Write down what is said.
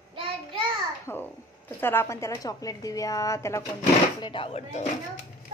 हो, तर चला आपण त्याला चॉकलेट देऊया. त्याला कोणतं चॉकलेट आवडतं?